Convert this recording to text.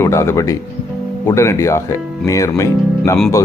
விடாதபடி உடனடியாக நேர்மை, நம்ப.